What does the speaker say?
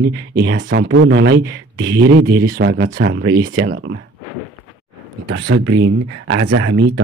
यहाँ सम्पूर्णलाई धेरै धेरै स्वागत छ हाम्रो यस च्यानलमा। दर्शकवृन्द, आज हामी।